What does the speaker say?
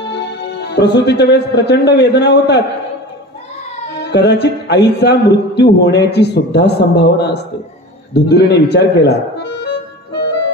प्रसूतीच्या वेळेस प्रचंड वेदना होतात, कदाचित आईचा मृत्यू होण्याची सुद्धा संभावना असते. धुंदुलीने विचार केला.